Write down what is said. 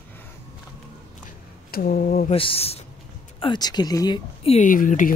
तो बस आज के लिए यही वीडियो।